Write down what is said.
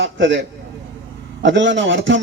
ಆಗ್ತದೆ. ಅದೆಲ್ಲ ನಾವು ಅರ್ಥ.